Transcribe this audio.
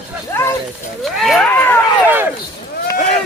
సరే సరే.